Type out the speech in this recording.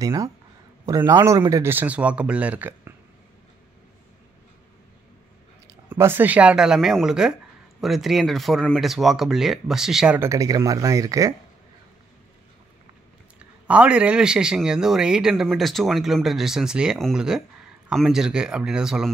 பார்த்தீங்கன்னா ஒரு 400 metre distance வாக்கபிளில் இருக்குது. பஸ்ஸு ஷேர்ட் எல்லாமே உங்களுக்கு ஒரு 300-400 மீட்டர்ஸ் வாக்கபிள்லேயே bus share auto கிடைக்கிற மாதிரி தான் இருக்குது. ஆவடி ரயில்வே ஸ்டேஷன்லேருந்து ஒரு 800 metres to 1 kilometre டிஸ்டன்ஸ்லேயே உங்களுக்கு அமைஞ்சிருக்கு அப்படின்றத சொல்ல முடியும்.